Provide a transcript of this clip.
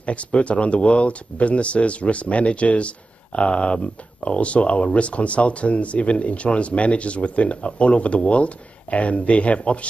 Experts around the world, businesses, risk managers, also our risk consultants, even insurance managers within all over the world, and they have options.